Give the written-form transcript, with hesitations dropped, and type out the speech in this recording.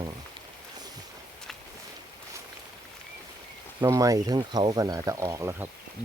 หน่อไม้เทิงเขาก็น่าจะออกแล้วครับ